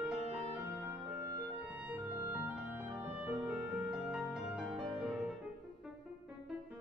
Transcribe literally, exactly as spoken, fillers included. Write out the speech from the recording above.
(no speech)